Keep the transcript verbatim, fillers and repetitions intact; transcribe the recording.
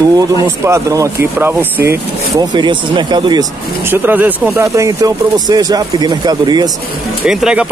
Tudo nos padrão aqui para você conferir essas mercadorias. Deixa eu trazer esse contato aí então para você já pedir mercadorias. Entrega.